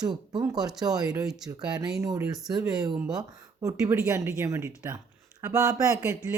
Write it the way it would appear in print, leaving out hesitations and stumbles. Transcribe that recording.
ഉപ്പും കുറച്ച് ഓയിലും ഒഴിച്ചു. കാരണം ഈ നൂഡിൽസ് വേവുമ്പോൾ ഒട്ടി പിടിക്കാണ്ടിരിക്കാൻ വേണ്ടിയിട്ടാണ്. അപ്പോൾ ആ പാക്കറ്റിൽ